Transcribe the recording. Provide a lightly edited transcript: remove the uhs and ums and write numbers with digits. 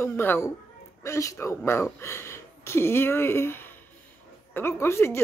Tão mal, mas tão mal, que eu não conseguia.